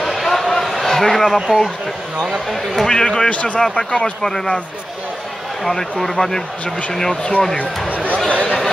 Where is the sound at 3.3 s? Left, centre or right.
Left.